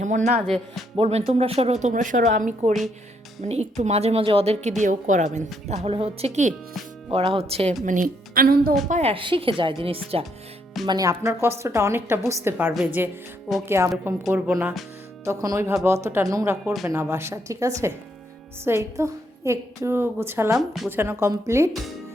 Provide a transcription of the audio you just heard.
এমন না যে বলবেন তোমরা সরো তোমরা সরো আমি করি, মানে একটু মাঝে মাঝে ওদেরকে দিয়েও করাবেন, তাহলে হচ্ছে কি ওরা হচ্ছে মানে আনন্দও পায় আর শিখে যায় জিনিসটা। মানে আপনার কষ্টটা অনেকটা বুঝতে পারবে যে ওকে এরকম করবো না, তখন ওইভাবে অতটা নোংরা করবে না বাসা, ঠিক আছে? সো এই তো একটু গুছালাম, গুছানো কমপ্লিট।